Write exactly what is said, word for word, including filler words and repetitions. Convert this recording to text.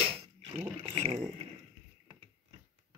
Oh, sorry.